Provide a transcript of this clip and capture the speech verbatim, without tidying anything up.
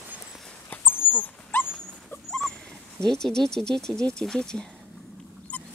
Дети, дети, дети, дети, дети.